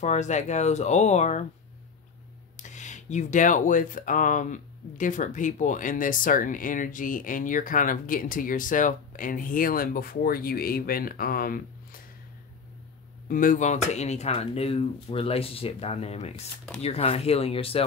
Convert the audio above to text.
far as that goes, or you've dealt with different people in this certain energy and you're kind of getting to yourself and healing before you even move on to any kind of new relationship dynamics. You're kind of healing yourself.